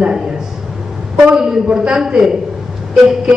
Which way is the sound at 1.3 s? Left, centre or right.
Centre.